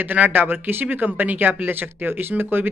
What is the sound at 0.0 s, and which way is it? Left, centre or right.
Speech, right.